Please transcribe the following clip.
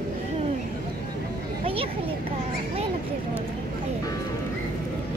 Поехали-ка мы на природу. Поехали.